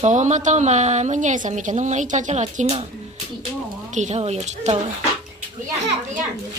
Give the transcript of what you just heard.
Ồ mà tao mà mới nhai sao mình cho nó mấy cho là chín nó. Kỳ thôi giờ tao.